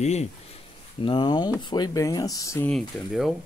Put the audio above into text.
Não foi bem assim, entendeu?